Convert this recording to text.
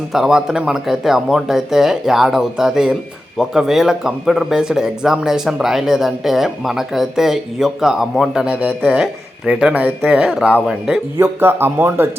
తర్వాతనే మనకైతే అమౌంట్ అయితే యాడ్ అవుతుంది. ఒకవేళ computer based examination రాయలేదంటే మనకైతే ఈ యొక్క అమౌంట్ అనేది అయితే రిటర్న్ అయితే రావండి. ఈ యొక్క అమౌంట్.